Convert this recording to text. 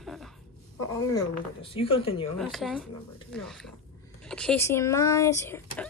Oh, I'm gonna look at this. You continue. Okay. No, it's not. Casey Mize.